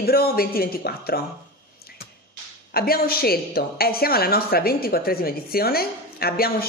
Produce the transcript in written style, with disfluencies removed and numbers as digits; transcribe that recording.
Libro 2024. Abbiamo scelto, siamo alla nostra 24ª edizione, abbiamo